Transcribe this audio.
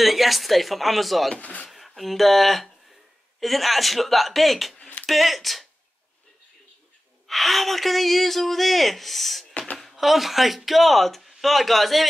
It yesterday from Amazon, and it didn't actually look that big, but how am I going to use all this? Oh my god. Right guys,